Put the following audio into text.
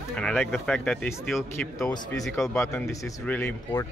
And I like the fact that they still keep those physical buttons. This is really important.